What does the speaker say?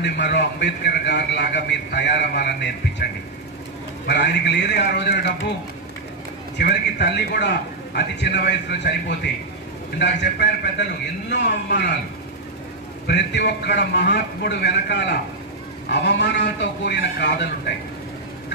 మరో అంబేద్కర్ గారు లాగా మీరు తయారవ్వాలని నేర్పించండి. మరి ఆయనకి లేదే ఆ రోజున డబ్బు. చివరికి తల్లి కూడా అతి చిన్న వయసులో చనిపోతే, ఇందాక చెప్పారు పెద్దలు, ఎన్నో అవమానాలు. ప్రతి ఒక్కడ మహాత్ముడు వెనకాల అవమానాలతో కూడిన కాదలుంటాయి.